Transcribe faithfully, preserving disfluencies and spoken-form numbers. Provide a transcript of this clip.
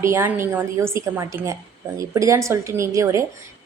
அப்படியான்னு நீங்கள் வந்து யோசிக்க மாட்டீங்க. இப்படி தான் சொல்லிட்டு நீங்களே ஒரு.